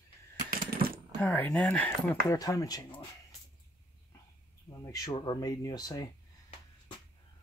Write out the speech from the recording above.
All right, and then we're gonna put our timing chain on. I'm gonna make sure our Made in USA.